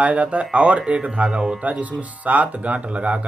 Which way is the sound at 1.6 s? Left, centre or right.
Right.